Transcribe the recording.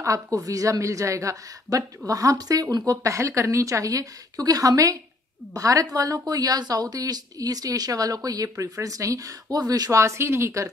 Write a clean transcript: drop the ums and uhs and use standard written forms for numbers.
आपको वीज़ा मिल जाएगा। बट वहाँ से उनको पहल करनी चाहिए, क्योंकि हमें भारत वालों को या साउथ ईस्ट एशिया वालों को ये प्रेफरेंस नहीं, वो विश्वास ही नहीं करते।